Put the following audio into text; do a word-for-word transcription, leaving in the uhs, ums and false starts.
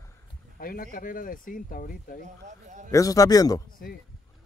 Hay una carrera de cinta ahorita ahí. ¿Eso estás viendo? Sí.